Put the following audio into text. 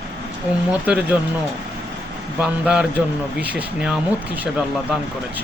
উম্মতের জন্য, বান্দার জন্য বিশেষ নিয়ামত হিসেবে আল্লাহ দান করেছে।